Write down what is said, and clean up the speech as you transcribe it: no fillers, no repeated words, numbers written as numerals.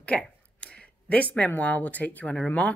Okay. This memoir will take you on a remarkable